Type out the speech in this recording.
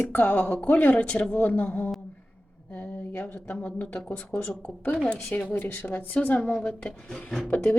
Цікавого кольору червоного. Я вже там одну таку схожу купила, ще я вирішила цю замовити. Подивитися.